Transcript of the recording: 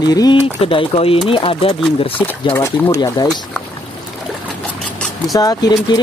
Sendiri kedai koi ini ada di Gresik, Jawa Timur ya guys. Bisa kirim-kirim.